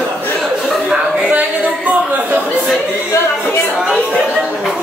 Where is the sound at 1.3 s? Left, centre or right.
Right.